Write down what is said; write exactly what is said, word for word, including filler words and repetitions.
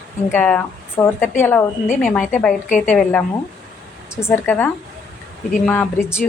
ఇంకా four thirty అలా అవుతుంది. మేమైతే బయటకు అయితే వెళ్ళాము. చూసారు కదా, ఇది మా బ్రిడ్జ్.